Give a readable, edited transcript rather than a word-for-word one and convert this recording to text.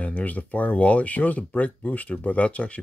And there's the firewall. It shows the brake booster, but that's actually